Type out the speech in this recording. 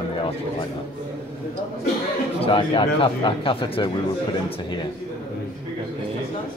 The artery like that. So our catheter we would put into here. Okay.